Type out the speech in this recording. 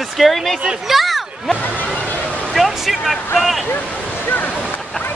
It scary, Mason? No! No. Don't shoot my butt!